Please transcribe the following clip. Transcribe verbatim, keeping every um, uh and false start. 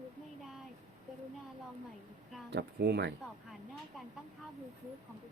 ไม่ได้ กรุณาลองใหม่อีกครั้ง จับคู่ใหม่ ต่อผ่านหน้าการตั้งค่าบลูทูธของ